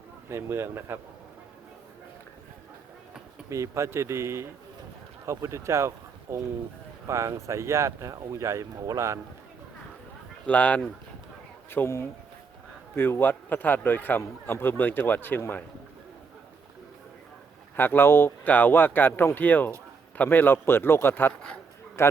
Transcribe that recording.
ในเมืองนะครับ มีพระเจดีย์ พระพุทธเจ้าองค์ปางสายญาตินะองค์ใหญ่มโหฬาร ลาน ชม วิววัดพระธาตุดอยคำอำเภอเมืองจังหวัดเชียงใหม่ หากเรากล่าวว่าการท่องเที่ยวทำให้เราเปิดโลกทัศน์